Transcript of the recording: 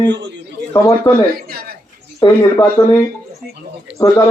সমর্থনে এই নির্বাচনী প্রচার।